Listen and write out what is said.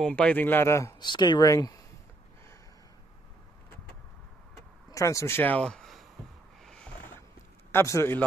Bathing ladder, ski ring, transom shower. Absolutely